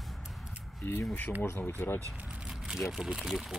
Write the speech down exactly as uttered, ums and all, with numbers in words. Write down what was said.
И им еще можно вытирать якобы телефон.